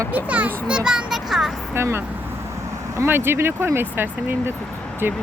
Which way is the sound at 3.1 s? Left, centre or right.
Right.